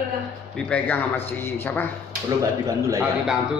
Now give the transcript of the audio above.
Dipegang sama si siapa? Perlu dibantu lah ya. Dibantu.